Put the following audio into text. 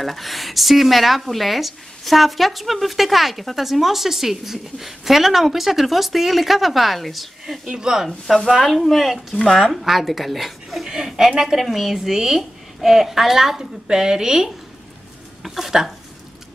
Σήμερα που λες, θα φτιάξουμε μπιφτεκάκια, θα τα ζυμώσεις εσύ. Θέλω να μου πεις ακριβώς τι υλικά θα βάλεις. Λοιπόν, θα βάλουμε κιμά. Άντε καλέ. Ένα κρεμμύδι, αλάτι, πιπέρι, αυτά.